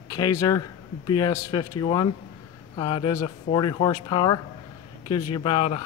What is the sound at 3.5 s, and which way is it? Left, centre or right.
Speech, left.